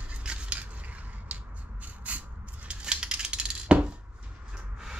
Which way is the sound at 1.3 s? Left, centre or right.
Right.